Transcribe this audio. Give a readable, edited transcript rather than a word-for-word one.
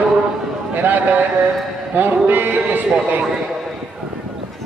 एनाते पूर्ति स्पोर्टिंग।